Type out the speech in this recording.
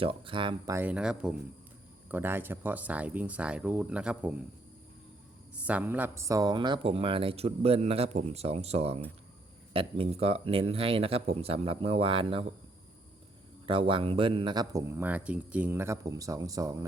จาะข้ามไปนะครับผม ก็ได้เฉพาะสายวิ่งสายรูดนะครับผม สำหรับ 2 นะครับผมมาในชุดเบิ้ลนะครับผม 2 2แอดมินก็เน้นให้นะครับผมสำหรับเมื่อวานนะ ระวังเบิ้ลนะครับผมมาจริง ๆ นะครับผม 2 2